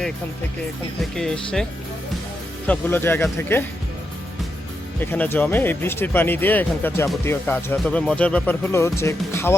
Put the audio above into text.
এখান থেকে এসে সবগুলো জায়গা থেকে এখানে জমে। এই বৃষ্টির পানি দিয়ে এখানকার যাবতীয় কাজ হয়। তবে মজার ব্যাপার হলো যে খাওয়া।